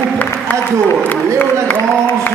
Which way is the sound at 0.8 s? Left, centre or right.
Left.